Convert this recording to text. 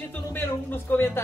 Número 1 nos comentários.